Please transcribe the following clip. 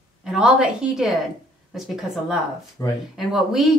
And all that he did was because of love. Right. And what we